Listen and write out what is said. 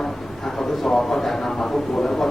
ทางกสชก็จะนำมาทบทวนแล้วก็